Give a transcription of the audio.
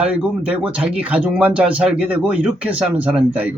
살고 되고 자기 가족만 잘 살게 되고 이렇게 사는 사람이다 이거.